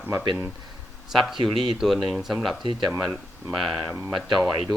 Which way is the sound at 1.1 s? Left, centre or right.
Centre.